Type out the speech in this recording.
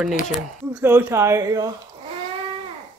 Coordination. I'm so tired, y'all.